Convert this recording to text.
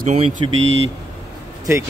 Going to be taking